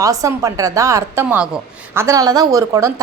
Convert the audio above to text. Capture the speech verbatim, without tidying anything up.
வாசம் பண்ணுறதா அர்த்தமாகும். அதனால தான் ஒரு குடம்.